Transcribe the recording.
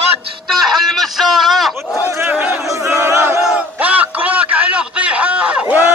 وتفتح المزارة. واك واك على فضيحة.